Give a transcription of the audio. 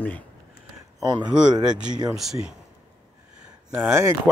Me on the hood of that GMC. Now, I ain't quite.